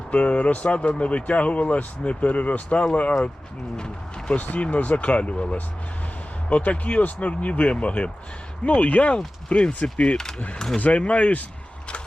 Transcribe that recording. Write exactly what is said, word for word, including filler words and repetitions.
Розсада не витягувалась, не переростала, а м, постійно закалювалась. Отакі основні вимоги. Ну, я, в принципі, займаюсь.